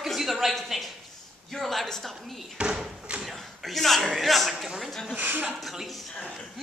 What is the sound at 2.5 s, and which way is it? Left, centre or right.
Slam, centre.